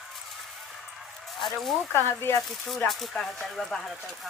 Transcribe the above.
अरे वो कहाँ बिया कि तू राखी कहाँ चलुआ बाहर तक।